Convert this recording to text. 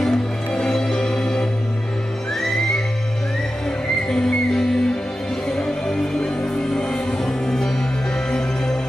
(no speech)